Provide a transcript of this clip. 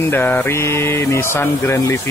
Dari Nissan Grand Livina.